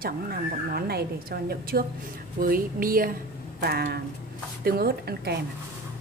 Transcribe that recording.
Chóng làm một món này để cho nhậu trước với bia và tương ớt ăn kèm.